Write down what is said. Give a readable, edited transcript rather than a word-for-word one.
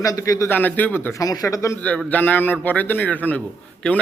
না তো কেউ তো জানাইতে হইব তো, সমস্যাটা তো জানানোর পরে তো নিরসন হইব। কেউ না।